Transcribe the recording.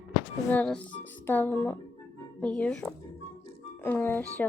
Зараз ставимо їжу. Все.